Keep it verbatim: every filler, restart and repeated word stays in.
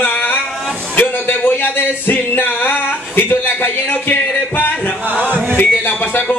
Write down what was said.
Más. Yo no te voy a decir nada. Y tú en la calle no quieres parar. Y te la pasas con.